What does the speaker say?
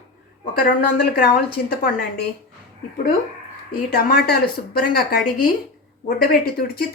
ఒక 200 గ్రాములు చింతపండు అండి. ఇప్పుడు ఈ టమాటాలు శుభ్రంగా కడిగి గుడ్డబెట్టి తుడిచి.